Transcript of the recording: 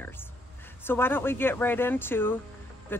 So why don't we get right into the